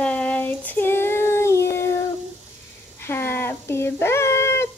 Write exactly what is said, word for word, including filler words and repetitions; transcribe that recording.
To you. Happy birthday.